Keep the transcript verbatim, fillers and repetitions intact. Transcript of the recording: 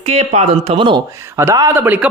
Escape ಆದಂಥವನು ಅದಾದ ಬಳಿಕ.